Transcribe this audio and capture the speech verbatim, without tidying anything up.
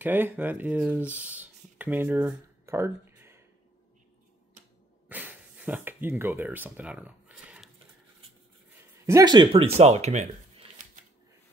Okay, that is commander card. You can go there or something, I don't know. He's actually a pretty solid commander.